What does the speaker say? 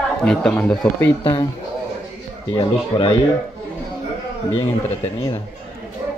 Ahí tomando sopita. Y la luz por ahí. Bien entretenida.